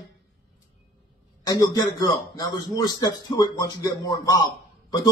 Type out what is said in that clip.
And you'll get a girl. Now, there's more steps to it once you get more involved. But